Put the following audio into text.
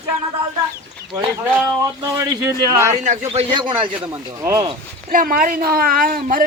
પૈસા ના ચાલતા. પૈસા હોત ના વળી છે લ્યા. મારી નાખજો, પૈસા કોણ આલશે તમને તો? હા. એટલે મારી નો મારે.